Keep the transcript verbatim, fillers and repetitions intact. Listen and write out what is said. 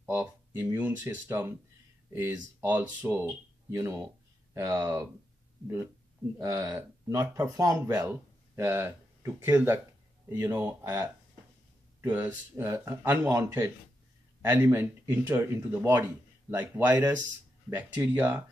Of immune system is also, you know, uh, uh, not performed well uh, to kill the, you know, uh, to, uh, unwanted element enter into the body like virus, bacteria.